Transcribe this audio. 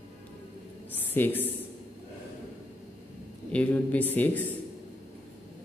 6. It would be 6.